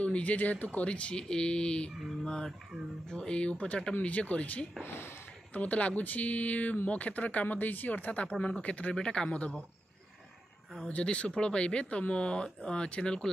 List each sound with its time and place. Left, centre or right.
0.0 s speech: left
10.9 s speech: left